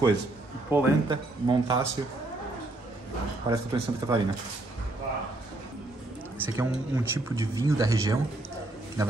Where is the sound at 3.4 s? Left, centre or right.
Centre.